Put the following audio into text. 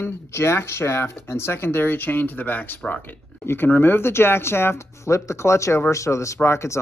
Jackshaft, and secondary chain to the back sprocket. You can remove the jackshaft, flip the clutch over so the sprocket's